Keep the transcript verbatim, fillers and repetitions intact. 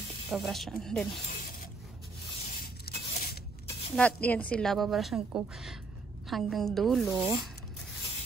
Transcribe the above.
Babrushan din. Lahat yan sila, babrushan ko hanggang dulo.